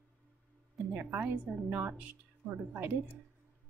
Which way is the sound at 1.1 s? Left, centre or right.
Right.